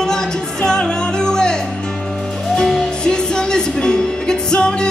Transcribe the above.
I can start right away. See some this be, I get somebody.